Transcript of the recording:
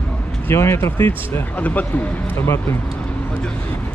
Километров 30, да? А до Батуми. До Батуми.